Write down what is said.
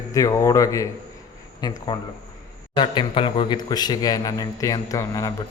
ಎದ್ದು ಓಡೋಗಿ ನಿಂತ್ಕೊಂಡ್ಳು. ಟೆಂಪಲ್ಗೆ ಹೋಗಿದ್ದ ಖುಷಿಗೆ ನನ್ನ ಹೆಂಡ್ತಿ ಅಂತೂ ನನ್ನ ಬಿಟ್ಟು.